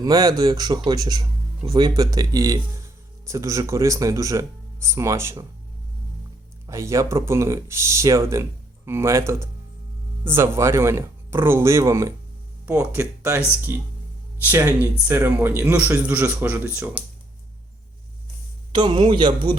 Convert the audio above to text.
Меду, якщо хочеш, випити, і це дуже корисно і дуже смачно. А я пропоную ще один метод заварювання проливами по китайській чайній церемонії. Ну, щось дуже схоже до цього. Тому я буду.